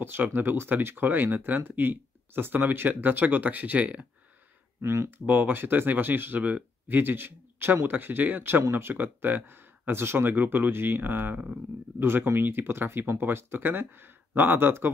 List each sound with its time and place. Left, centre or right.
0.0 s speech: right
4.8 s speech: right
5.2 s speech: right